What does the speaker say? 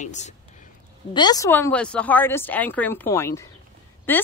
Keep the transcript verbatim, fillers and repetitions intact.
This one was the hardest anchoring point. This